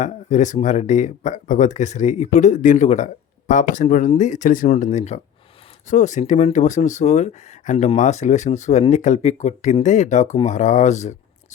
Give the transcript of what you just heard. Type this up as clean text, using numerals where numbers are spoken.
వీరసింహారెడ్డి, భగవంత్ కేసరి, ఇప్పుడు దీంట్లో కూడా పాప సెంటిమెంట్ ఉంది, చెల్లి సెంటిమెంట్ ఉంది దీంట్లో. So sentiment, emotions and mass elevations అన్నీ కలిపి కొట్టిందే డాకు మహారాజ్.